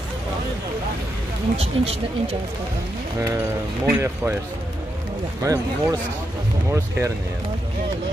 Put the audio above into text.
Ինչ ազգական է։ Մոր եղբայրս։ Մորս քեռն է։